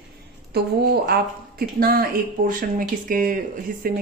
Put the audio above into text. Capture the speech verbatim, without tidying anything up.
तो वो आप कितना एक पोर्शन में किसके हिस्से में।